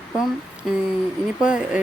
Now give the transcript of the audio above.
അപ്പം ഇനിയിപ്പോൾ.